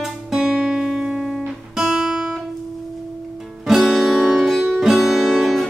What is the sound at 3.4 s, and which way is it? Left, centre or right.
Music, centre.